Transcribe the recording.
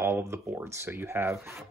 All of the boards. So you have